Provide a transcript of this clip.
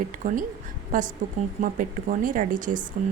పెట్టుకొని పసుపు కుంకుమ పెట్టుకొని రెడీ చేసుకున్నాను.